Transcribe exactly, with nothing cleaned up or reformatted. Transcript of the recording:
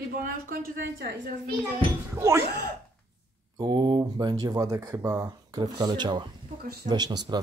Bo ona już kończy zajęcia i zaraz będzie. Oj! Tu będzie Władek chyba krewka leciała. Pokaż się. Weź no sprawdź.